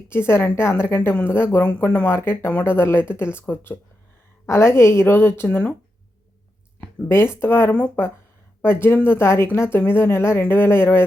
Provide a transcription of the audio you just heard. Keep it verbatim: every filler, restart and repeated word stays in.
చేశారంటే అందరికంటే ముందుగా గుర్రంకొండ మార్కెట్ టమోటా ధరలు అయితే తెలుసుకోవచ్చు. అలాగే ఈరోజు వచ్చిందను బేస్తవారము ప పద్దెనిమిదో తారీఖున తొమ్మిదో నెల రెండు వేల ఇరవై.